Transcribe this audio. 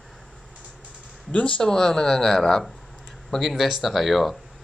Dun sa mga nangangarap, mag-invest na kayo.